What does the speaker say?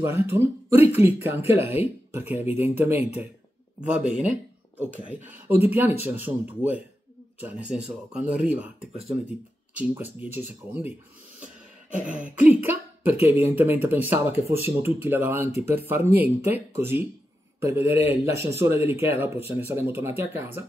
Guarda attorno, riclicca anche lei, perché evidentemente va bene, ok. O di piani ce ne sono due, cioè nel senso, quando arriva, è questione di 5-10 secondi, clicca, perché evidentemente pensava che fossimo tutti là davanti per far niente, così, per vedere l'ascensore dell'IKEA, dopo ce ne saremmo tornati a casa.